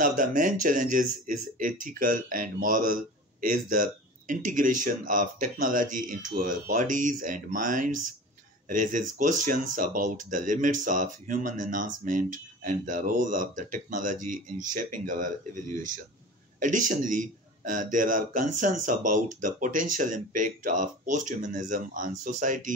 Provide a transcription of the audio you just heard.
Of the main challenges is ethical and moral, is the integration of technology into our bodies and minds raises questions about the limits of human enhancement and the role of the technology in shaping our evolution. Additionally, there are concerns about the potential impact of posthumanism on society.